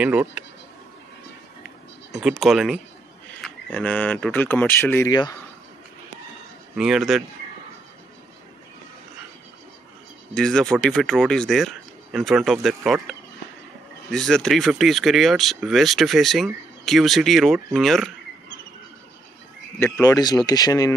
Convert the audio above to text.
Main road, good colony, and a total commercial area near that. This is the 40 feet road is there in front of that plot. This is a 350 square yards west facing QCity road near that plot is location in.